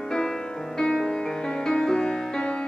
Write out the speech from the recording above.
(no speech)